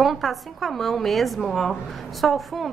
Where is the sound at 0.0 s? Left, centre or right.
Centre.